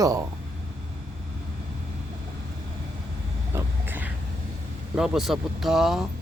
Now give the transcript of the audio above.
이렇게 러브서부터.